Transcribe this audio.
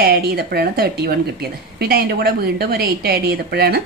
Add ചെയ്തപ്പോഴാണ് 31 കിട്ടിയത്. പിന്നെ അതിന്റെ കൂടെ വീണ്ടും ഒരു 8 ആഡ് ചെയ്തപ്പോഴാണ്.